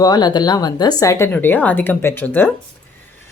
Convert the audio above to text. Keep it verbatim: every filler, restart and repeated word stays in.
வால் அதெல்லாம் வந்து சேட்டனுடைய ஆதிக்கம் பெற்றது.